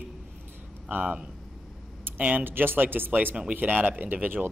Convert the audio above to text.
And just like displacement, we can add up individual